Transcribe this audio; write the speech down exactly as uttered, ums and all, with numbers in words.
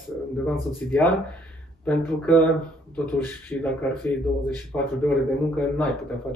undeva în subsidiar, pentru că, totuși, și dacă ar fi douăzeci și patru de ore de muncă, n-ai putea face.